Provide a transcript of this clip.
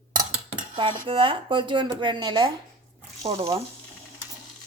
இப்போ அடுத்ததாக கொதிச்சு கொண்டிருக்கிற எண்ணெயில் போடுவோம்.